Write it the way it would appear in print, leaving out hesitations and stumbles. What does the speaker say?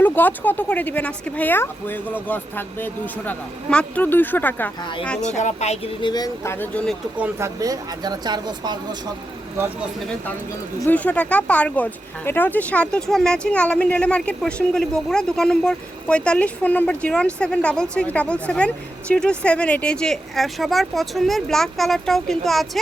গজ কত করে দিবেন আজকে ভাইয়া? আপু, এগুলো গজ থাকবে 200 টাকা। মাত্র 200 টাকা। হ্যাঁ, এগুলো যারা পাইকারি নেবেন তাদের জন্য একটু কম থাকবে, আর যারা 4 গজ, 5 গজ, 10 গজ নেবেন তাদের জন্য 200 টাকা পার গজ। এটা হচ্ছে সার্থ ছোঁয়া ম্যাচিং, আলামিন রেলে মার্কেট, পশ্চিমগলি, বগুড়া, দোকান নম্বর 45, ফোন নম্বর 01766773278। এই যে সবার পছন্দের ব্ল্যাক কালারটাও কিন্তু আছে।